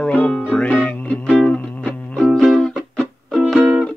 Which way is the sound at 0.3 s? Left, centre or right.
Centre.